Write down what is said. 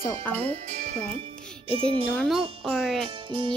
So I'll play. Is it normal or new?